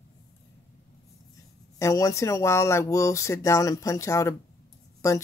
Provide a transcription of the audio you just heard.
And once in a while, I will sit down and punch out a bunch.